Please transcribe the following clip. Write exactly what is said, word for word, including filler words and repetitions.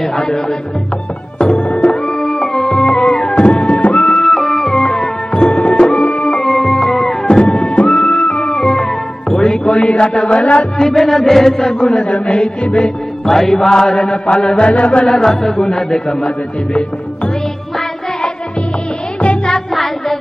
හදවත. කොයි කොයි රටවලත් තිබෙන දේශ ගුණද මෙහි තිබේ. වෛවාරණ පළවැලවල රස ගුණ දෙකමද තිබේ. නොයෙක් මල්ද ඇත මෙහි වෙසක් මල්ද.